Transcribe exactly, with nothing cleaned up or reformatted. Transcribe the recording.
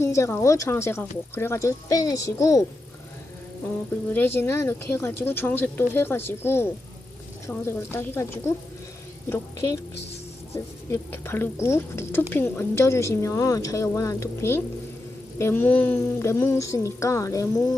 흰색하고 주황색하고 그래가지고 빼내시고 어 그리고 레진은 이렇게 해가지고 주황색도 해가지고 주황색으로 딱 해가지고 이렇게 이렇게 바르고 그리고 토핑 얹어주시면 자기가 원하는 토핑, 레몬 레몬 무스니까 레몬.